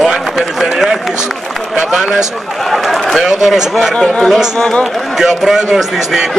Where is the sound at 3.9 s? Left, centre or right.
Centre.